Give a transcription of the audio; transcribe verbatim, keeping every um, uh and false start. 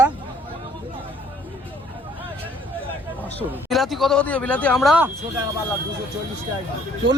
পাঁচশো। বিলাতি কত কত বিলাতি আমরা? দুশো টাকা পাল্লা, দুশো চল্লিশ টাকা।